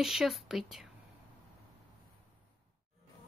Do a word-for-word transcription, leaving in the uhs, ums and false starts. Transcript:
Щастить.